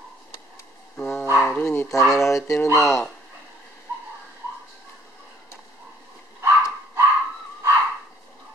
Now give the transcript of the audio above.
まあ、ルーに食べられてるな。